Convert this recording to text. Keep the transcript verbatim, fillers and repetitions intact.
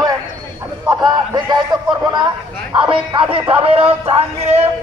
আমি কথা দীর্ঘায়িত করবো না। আমি কাজী জাবের জাহাঙ্গীরের।